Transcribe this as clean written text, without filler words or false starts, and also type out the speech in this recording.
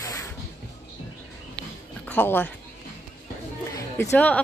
A collar. You don't